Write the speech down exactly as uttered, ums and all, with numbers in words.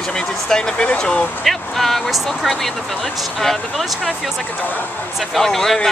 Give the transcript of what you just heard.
I mean, did you stay in the village or? Yep, uh, we're still currently in the village. Uh, Yeah. The village kind of feels like a dorm, so I feel like I'm Oh, really?